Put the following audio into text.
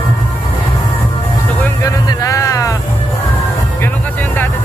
Gusto ko yung ganun nila. Ganun kasi yung dati.